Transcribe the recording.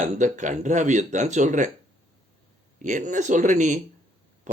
அந்த கன்றாவியத்தான் சொல்றேன். என்ன சொல்ற நீ?